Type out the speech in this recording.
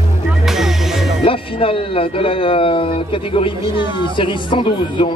La finale de la catégorie mini série 112.